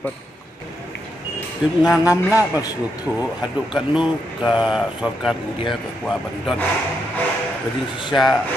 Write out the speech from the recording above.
Te nga ngam lah ban sngewthuh haduh katno ka sorkar India ka kwah ban don. Ka jingshisha.